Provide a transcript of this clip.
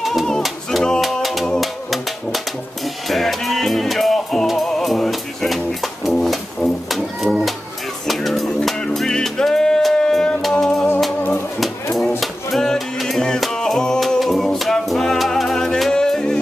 The door. Many a heart is aching. If you could read them all, many the hopes have vanished.